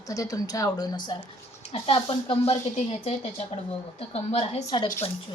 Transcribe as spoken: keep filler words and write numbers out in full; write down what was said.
तर ते तुमच्या आवडीनुसार. आता आपण कंबर किती घ्यायचं आहे त्याच्याकडे बघू. तर कंबर आहे साडेपंचवीस.